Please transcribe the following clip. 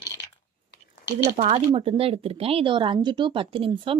இதில் பாதி மட்டும்தான் எடுத்திருக்கேன். இதை ஒரு 5 to 10 நிமிஷம்.